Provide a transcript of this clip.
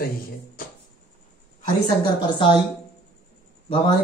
रही है। हरिशंकर परसाई, भवानी।